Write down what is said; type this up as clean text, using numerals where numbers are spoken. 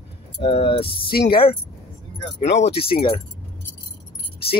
Singer? You know what is singer?